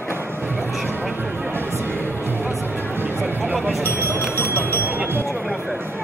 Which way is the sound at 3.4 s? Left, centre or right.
Right.